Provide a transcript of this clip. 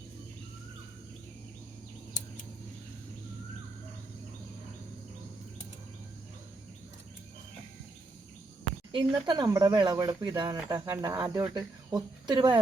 ഇന്നത്തെ നമ്മുടെ വിളവെടുപ്പ് ഇതാണ് കേട്ടോ. കണ്ട, ആദ്യമായിട്ട് ഒത്തിരി.